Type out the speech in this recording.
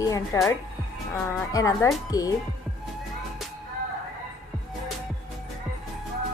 We entered another cave.